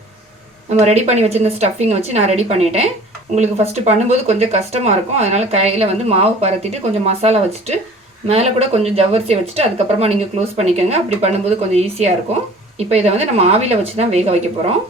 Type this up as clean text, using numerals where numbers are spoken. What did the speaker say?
நம்ம ரெடி பண்ணி வச்சிருந்த ஸ்டஃபிங் வச்சு நான் ரெடி பண்ணிட்டேன். உங்களுக்கு ஃபஸ்ட்டு பண்ணும்போது கொஞ்சம் கஷ்டமாக இருக்கும். அதனால் கையில் வந்து மாவு பரத்திட்டு கொஞ்சம் மசாலா வச்சுட்டு மேலே கூட கொஞ்சம் ஜவ்வரிசி வச்சுட்டு அதுக்கப்புறமா நீங்கள் க்ளோஸ் பண்ணிக்கோங்க. அப்படி பண்ணும்போது கொஞ்சம் ஈஸியாக இருக்கும். இப்போ இதை வந்து நம்ம ஆவியில் வச்சு தான் வேக வைக்க போகிறோம்.